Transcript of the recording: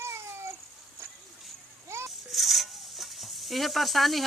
इहे परेशानी।